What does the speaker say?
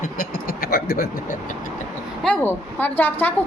হ্যাঁ গো, আর চা চা।